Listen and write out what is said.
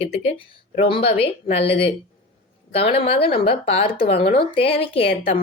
ரொம்பவே நல்லது. கவனமாக நம்ம பார்த்து வாங்கணும். தேவைக்கு ஏற்ற.